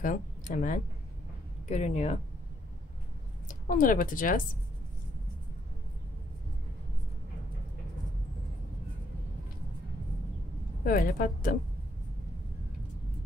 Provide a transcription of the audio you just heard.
Bakın hemen görünüyor. Onlara batacağız. Böyle battım.